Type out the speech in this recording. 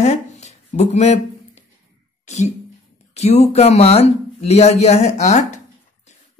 है। बुक में Q का मान लिया गया है 8।